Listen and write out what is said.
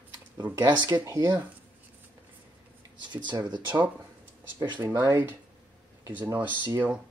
Little gasket here. This fits over the top, specially made, gives a nice seal.